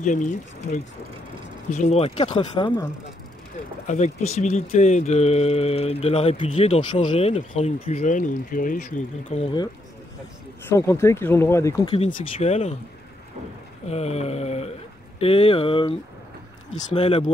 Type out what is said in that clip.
Polygamie. Ils ont droit à 4 femmes, avec possibilité de la répudier, d'en changer, de prendre une plus jeune ou une plus riche, ou comme on veut. Sans compter qu'ils ont droit à des concubines sexuelles. Et Ismaël Abou.